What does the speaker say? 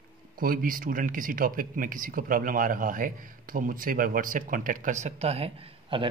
कोई भी स्टूडेंट किसी टॉपिक में किसी को प्रॉब्लम आ रहा है तो वो मुझसे bye WhatsApp contact कर सकता है। अगर।